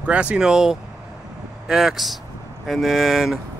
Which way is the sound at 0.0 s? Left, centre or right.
Centre.